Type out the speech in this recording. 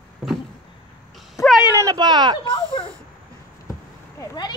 Brian in the box. Okay, ready?